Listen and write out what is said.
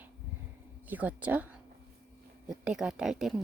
익었죠? 이때가 딸 때입니다.